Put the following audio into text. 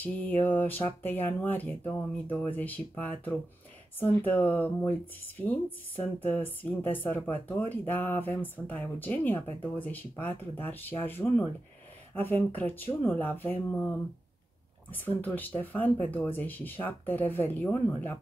27 ianuarie 2024. Sunt mulți sfinți, sunt sfinte sărbători, da, avem Sfânta Eugenia pe 24, dar și Ajunul, avem Crăciunul, avem Sfântul Ștefan pe 27, Revelionul la